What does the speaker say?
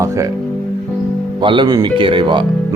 வல்லமை மிக்க இறைவா,